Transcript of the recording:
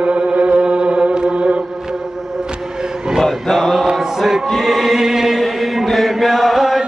ودان سکیٖنہٕ میانہِ۔